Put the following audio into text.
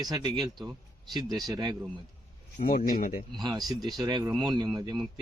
साठी गेलतो सिद्धेश्वर ॲग्रोमध्ये. मोडणीमध्ये. हा, सिद्धेश्वर ॲग्रो मोडणीमध्ये. मग.